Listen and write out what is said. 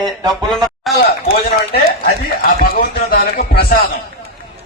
డబ్బులున్న భోజనం అంటే అది ఆ భగవంతుని తాలూకు ప్రసాదం.